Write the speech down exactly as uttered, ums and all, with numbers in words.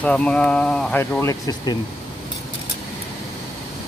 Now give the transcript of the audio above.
Sa mga hydraulic system.